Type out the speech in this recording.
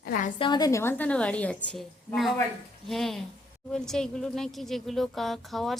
আর আজ তো আমাদের নেমন্তন্ন বাড়ি আছে না? হ্যাঁ, বলছে এগুলো নাকি যেগুলো খাওয়ার।